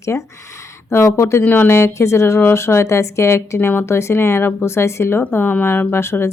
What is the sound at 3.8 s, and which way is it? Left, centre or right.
Speech, left.